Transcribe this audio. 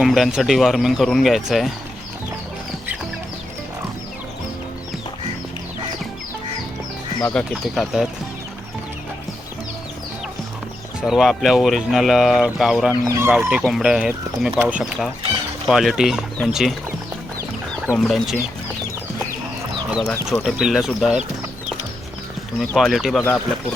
कोंबड्यांचं deworming करून घ्यायचं आहे. बघा किती खात आहेत. सर्व आपल्या ओरिजिनल गावरान गावठी कोंबड्या आहेत. तुम्ही पाहू शकता क्वालिटी त्यांची कोंबड्यांची. हे बघा, छोटे पिल्लेसुद्धा आहेत. तुम्ही क्वालिटी बघा आपल्या पूर्ण.